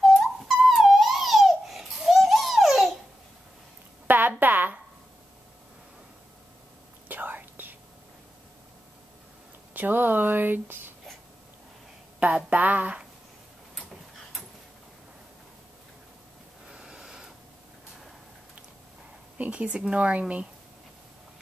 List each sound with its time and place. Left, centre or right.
0.0 s a sound: centre
4.1 s a sound: right
7.1 s whispering: right
9.8 s speech: right
12.4 s speech: right
16.6 s snort: centre
19.3 s speech: centre